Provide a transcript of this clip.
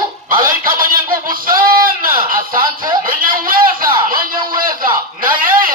Malaika mwenye nguvu sana. Asante. Mwenye uweza. Mwenye uweza. Na yeye.